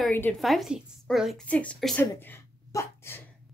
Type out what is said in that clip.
I already did 5 of these, or like 6 or 7, but.